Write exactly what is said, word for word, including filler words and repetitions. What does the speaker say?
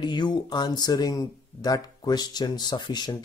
You answering that question sufficiently.